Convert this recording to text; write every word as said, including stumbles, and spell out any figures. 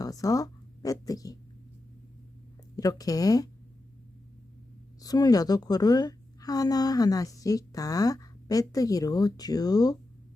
넣어서 빼뜨기. 이렇게 스물여덟 코를 하나하나씩 다 빼뜨기로 쭉.